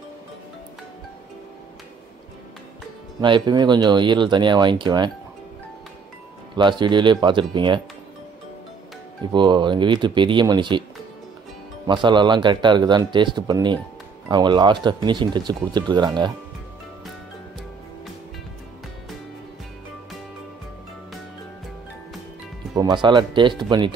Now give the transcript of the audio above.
நான் எப்பயுமே கொஞ்சம் ஈரல் தனியாக வாங்கிக்குவேன். லாஸ்ட் வீடியோலேயே பார்த்துருப்பீங்க. இப்போது எங்கள் வீட்டு பெரிய மனுஷி மசாலாலாம் கரெக்டாக இருக்குதான்னு டேஸ்ட்டு பண்ணி அவங்க லாஸ்ட்டாக ஃபினிஷிங் டச்சு கொடுத்துட்ருக்குறாங்க. இப்போ மசாலா டேஸ்ட் பண்ணிவிட்டு.